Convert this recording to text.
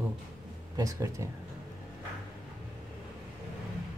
Press करते हैं।